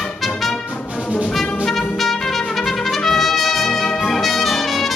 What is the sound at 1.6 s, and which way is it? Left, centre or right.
Trumpet, centre.